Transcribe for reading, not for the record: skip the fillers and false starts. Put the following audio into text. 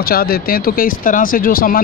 पहुंचा देते हैं। तो क्या इस तरह से जो सामान